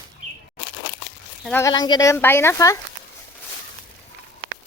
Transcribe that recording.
เรากำลังจะเดินไปนะคะ